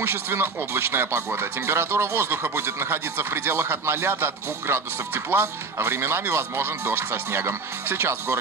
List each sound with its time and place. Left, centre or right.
0.0 s speech: right